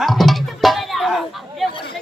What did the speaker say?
அப்படியே.